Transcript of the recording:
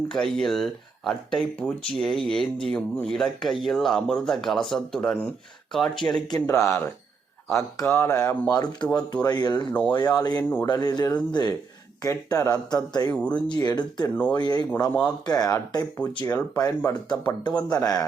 கையில் அட்டை பூச்சியை ஏந்தியும் இடக்கையில் அமிர்த கலசத்துடன் காட்சியளிக்கின்றார். அக்கால மருத்துவ துறையில் நோயாளியின் உடலிலிருந்து கெட்ட இரத்தத்தை உறிஞ்சி எடுத்து நோயை குணமாக்க அட்டைப்பூச்சிகள் பயன்படுத்தப்பட்டு வந்தன.